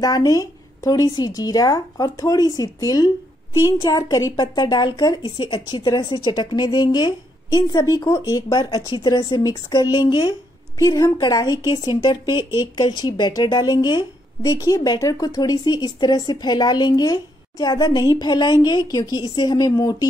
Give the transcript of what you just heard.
दाने, थोड़ी सी जीरा और थोड़ी सी तिल, 3-4 करी पत्ता डालकर इसे अच्छी तरह से चटकने देंगे। इन सभी को एक बार अच्छी तरह से मिक्स कर लेंगे। फिर हम कढ़ाई के सेंटर पे एक कलछी बैटर डालेंगे। देखिए, बैटर को थोड़ी सी इस तरह से फैला लेंगे, ज्यादा नहीं फैलाएंगे क्योंकि इसे हमें मोटी